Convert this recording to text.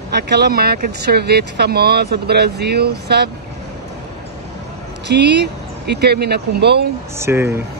Aquela marca de sorvete famosa do Brasil, sabe? Que e termina com bom. Sei.